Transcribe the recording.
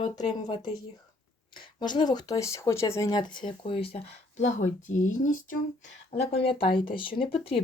Отримувати їх. Можливо, хтось хоче зайнятися якоюсь благодійністю, але пам'ятайте, що не потрібно.